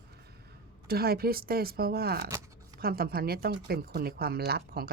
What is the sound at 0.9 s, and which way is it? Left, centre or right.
Speech, right.